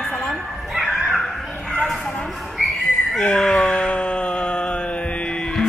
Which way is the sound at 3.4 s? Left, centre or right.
Centre.